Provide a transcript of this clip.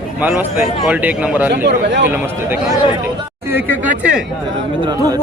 माल मस्त आहे, क्वालिटी एक नंबर आलेली आहे. पिल्लं मस्त आहेत, एक नंबर क्वालिटी. तर मित्रांनो.